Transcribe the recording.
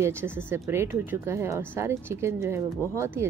अच्छे से सेपरेट हो चुका है और सारे चिकन जो है वो बहुत ही।